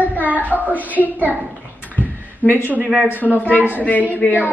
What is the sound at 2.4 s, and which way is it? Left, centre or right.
Speech, left.